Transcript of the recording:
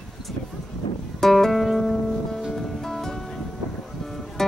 (no speech)